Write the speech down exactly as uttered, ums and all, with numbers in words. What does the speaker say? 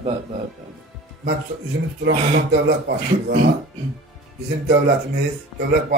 Bəli, bəli, bəli. Mən üzümü tuturam buradan dövlət başçımıza. Bizim dövlətimiz, dövlət.